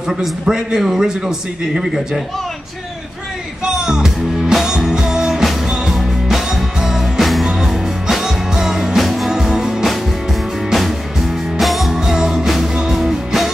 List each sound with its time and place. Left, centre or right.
0.2 s a man's voice: centre
3.6 s music: centre